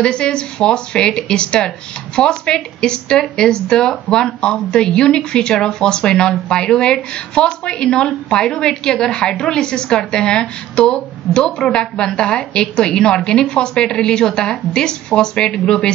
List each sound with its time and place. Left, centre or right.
0.0 s a woman's voice: centre